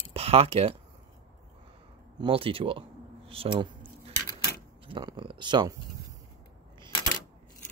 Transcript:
Pocket multi-tool. So.